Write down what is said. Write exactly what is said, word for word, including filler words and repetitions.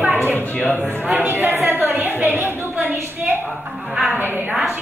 Facem? Când ne căsătorim, venim după niște acte, da? Și